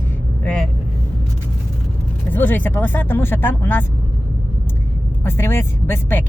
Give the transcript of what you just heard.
Звужується полоса, тому що там у нас острівець безпеки.